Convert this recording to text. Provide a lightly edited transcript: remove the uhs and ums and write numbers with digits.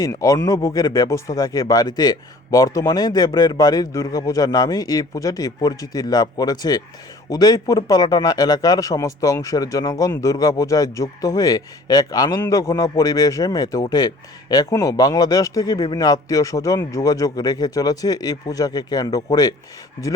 অন্নভোগের ব্যবস্থা থাকে বাড়িতে। বর্তমানে দেবরায়ের বাড়ির দুর্গাপূজা নামে এই পূজাটি পরিচিতি লাভ করেছে। উদয়পুর পালাটানা এলাকার সমস্ত অংশের জনগণ দুর্গাপূজায় যুক্ত হয়ে এক আনন্দঘন পরিবেশে মেতে ওঠে। এখনও বাংলাদেশ থেকে বিভিন্ন আত্মীয় স্বজন যোগাযোগ রেখে চলেছে এই পূজাকে কেন্দ্র করে।